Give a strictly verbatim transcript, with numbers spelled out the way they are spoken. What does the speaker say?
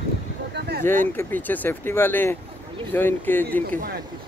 ये इनके पीछे सेफ्टी वाले हैं जो इनके जिनके।